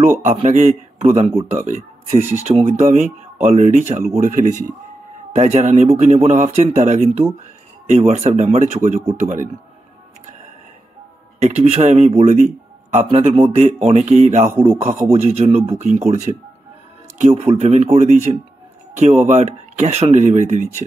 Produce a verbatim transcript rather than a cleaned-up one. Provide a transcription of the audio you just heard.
আপনাকে প্রদান করতে হবে। সেই সিস্টেমও কিন্তু আমি অলরেডি চালু করে ফেলেছি। তাই যারা নেব কি নেব না ভাবছেন তারা কিন্তু এই হোয়াটসঅ্যাপ নাম্বারে যোগাযোগ করতে পারেন। একটি বিষয় আমি বলে দিই, আপনাদের মধ্যে অনেকেই রাহু রক্ষা কবচের জন্য বুকিং করেছেন, কেউ ফুল পেমেন্ট করে দিয়েছেন, কেউ আবার ক্যাশ অন ডেলিভারিতে দিচ্ছেন।